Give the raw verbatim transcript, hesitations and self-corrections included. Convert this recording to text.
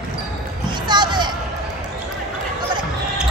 いいサーブ。頑張れ。